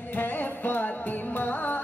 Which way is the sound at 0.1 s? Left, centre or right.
Left.